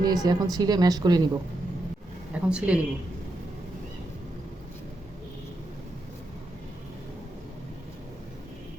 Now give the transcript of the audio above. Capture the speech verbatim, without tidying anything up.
নিয়েছি, এখন ছিলে ম্যাশ করে নিব। এখন ছিলে নিব।